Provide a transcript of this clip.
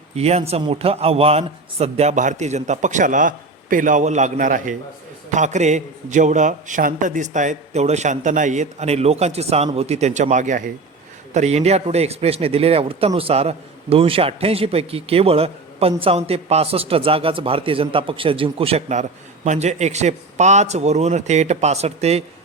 यांचं मोठं आव्हान सध्या भारतीय जनता पक्षाला पेलावं लागणार आहे. ठाकरे जेवढं शांत दिसत आहेत तेवढं शांत नाही आहेत आणि लोकांची सहानुभूती त्यांच्या मागे आहे. तर इंडिया टुडे एक्सप्रेसने दिलेल्या वृत्तानुसार 288पैकी केवळ 55 ते 65 जागाच भारतीय जनता पक्ष जिंकू शकणार, म्हणजे 105वरून थेट 65 ते